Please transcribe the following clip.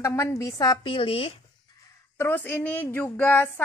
Teman-teman bisa pilih. Terus ini juga.